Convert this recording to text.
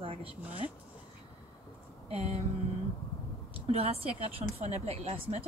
Sage ich mal. Und du hast ja gerade schon von der Black Lives Matter.